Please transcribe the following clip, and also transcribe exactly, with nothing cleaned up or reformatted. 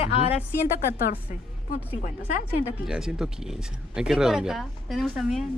Ahora ciento catorce punto cincuenta, o sea, ciento quince. Ya ciento quince. Hay que redondear. Acá tenemos también.